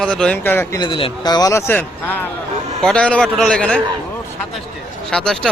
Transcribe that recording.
আমাদের রহিম কাকা কিনে দিলেন। কাকা ভালো আছেন? কয়টা হলো বা টোটাল এখানে? 27টা।